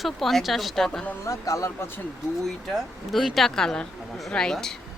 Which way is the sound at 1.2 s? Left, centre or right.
Left.